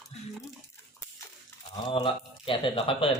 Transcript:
เอาละแกะเสร็จเราค่อยเปิด